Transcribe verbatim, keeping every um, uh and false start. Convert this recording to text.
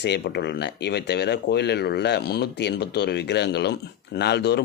செய்யப்பட்டுள்ளன. இவை தவிர கோயிலில் உள்ள முன்னூற்றி எண்பத்தோரு விக்கிரகங்களும் நாள்தோறும்.